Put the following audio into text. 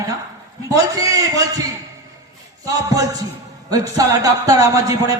না? বলছি বলছি, সব বলছি। ওই শালা ডাক্তার আমার জীবনে।